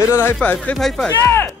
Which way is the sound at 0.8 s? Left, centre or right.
Centre.